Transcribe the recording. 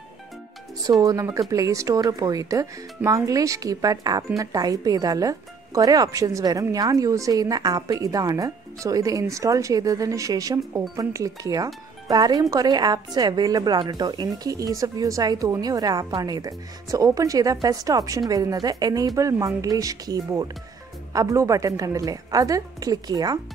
So നമുക്ക് play സ്റ്റോറിൽ പോയിട്ട് മംഗ്ലീഷ് കീപാഡ് ആപ്പ് എന്ന് ടൈപ്പ് ചെയ്താൽ കുറേ ഓപ്ഷൻസ് വരും. ഞാൻ യൂസ് ചെയ്യുന്ന ആപ്പ് ഇതാണ്. സോ ഇത് ഇൻസ്റ്റാൾ ചെയ്തതിന് ശേഷം ഓപ്പൺ ക്ലിക്ക് ചെയ്യുക. വേറെയും കുറേ ആപ്സ് അവൈലബിൾ ആണ് കേട്ടോ. എനിക്ക് is of use ആയി തോന്നിയ ഒരു ആപ്പാണ് ഇത്. സോ ഓപ്പൺ ചെയ്ത ഫസ്റ്റ് ഓപ്ഷൻ വരുന്നത് enable Manglish keyboard, ആ ബ്ലൂ ബട്ടൺ കണ്ടില്ലേ, അത് ക്ലിക്ക് ചെയ്യുക.